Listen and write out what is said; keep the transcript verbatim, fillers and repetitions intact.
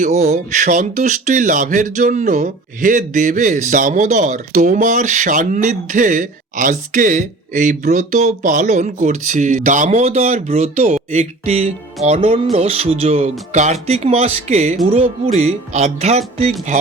ও সন্তুষ্টি লাভের জন্য হে দেবেশ দামোদর, তোমার সান্নিধ্যে আজকে এই ব্রত পালন করছি। দামোদর ব্রত একটি অনন্য সুযোগ। কার্তিক মাসকে পুরোপুরি আধ্যাত্মিক।